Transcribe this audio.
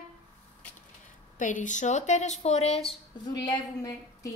Περισσότερες φορές δουλεύουμε.